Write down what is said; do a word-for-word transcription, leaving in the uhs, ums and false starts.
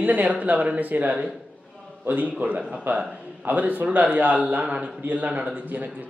இந்த நேரத்தில் அவர் என்ன செய்றாரு? ஒதுங்கி கொள்றார். அப்ப அவர் சொல்றாரு, யா அல்லாஹ், நான் இப்படியெல்லாம் நடந்துச்சு, எனக்கு.